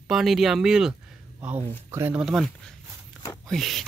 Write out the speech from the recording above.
Lupa nih diambil. Wow, keren teman-teman. Wih,